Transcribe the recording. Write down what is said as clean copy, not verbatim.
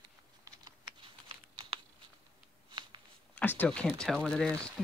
I still can't tell what it is.